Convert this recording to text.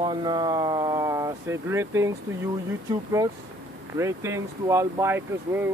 Wanna say greetings to you YouTubers, greetings to all bikers.